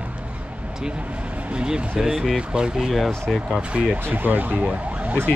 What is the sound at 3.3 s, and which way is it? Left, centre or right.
Speech, centre.